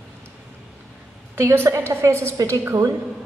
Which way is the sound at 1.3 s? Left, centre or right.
Right.